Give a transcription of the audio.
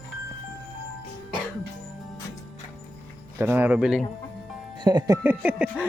Tara na, Rubilin.